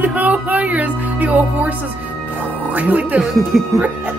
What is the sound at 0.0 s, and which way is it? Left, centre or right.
Music, right.